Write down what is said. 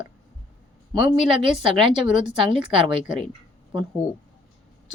मग मी लगेच सगळ्यांच्या विरुद्ध चांगलीच कारवाई करेन. पण हो.